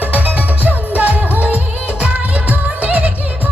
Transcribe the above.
সুন্দর হয়ে যায় কনের জীবন।